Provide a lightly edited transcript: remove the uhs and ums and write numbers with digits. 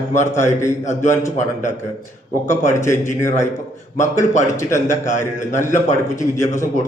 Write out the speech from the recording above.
ആത്മാർത്ഥമായിട്ട് അധ്വാനിച്ച് പണം ഉണ്ടാക്കുക. ഒക്കെ പഠിച്ച് എഞ്ചിനീയറായി. മക്കൾ പഠിച്ചിട്ട് എന്താ കാര്യമുള്ളത്? നല്ല പഠിപ്പിച്ച് വിദ്യാഭ്യാസം.